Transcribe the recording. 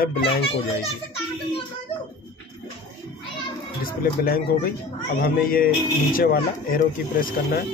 Blank हो जाएगी। Display blank हो गई। अब हमें ये नीचे वाला एरो की प्रेस करना है।